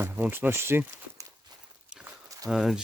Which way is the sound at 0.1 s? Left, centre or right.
Right.